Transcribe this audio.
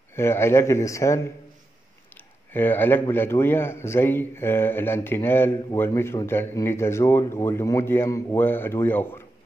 علاج الإسهال، علاج بالأدوية زي الأنتينال والمترونيدازول والليموديوم وأدوية أخرى.